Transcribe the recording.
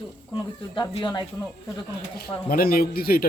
কোনো কিছু দাবিও নাই, কোনো কোনো কিছু পাওয়ার মানে নিয়োগ দিছে এটা।